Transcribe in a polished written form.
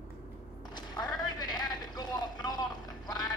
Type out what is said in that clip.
I heard they had to go up north to fight.